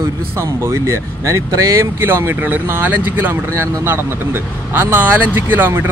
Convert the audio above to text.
ഒരു സംഭവം ഇല്ല. ഞാൻ ഇത്രയും കിലോമീറ്ററുകൾ, ഒരു 4-5 കിലോമീറ്റർ ഞാൻ ഇന്ന് നടന്നിട്ടുണ്ട്. ആ 4-5 കിലോമീറ്റർ.